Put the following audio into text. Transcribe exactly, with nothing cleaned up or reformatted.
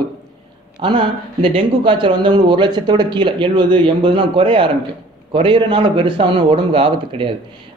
ஆனால் இந்த டெங்கு காய்ச்சல் வந்தவங்களுக்கு ஒரு லட்சத்தை விட கீழே எழுபது எண்பதுலாம் குறைய ஆரம்பிக்கும். குறையிறனால பெருசாக ஒன்றும் உடம்புக்கு ஆபத்து கிடையாது.